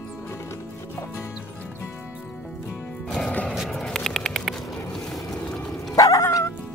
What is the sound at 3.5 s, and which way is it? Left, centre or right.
Vehicle, centre.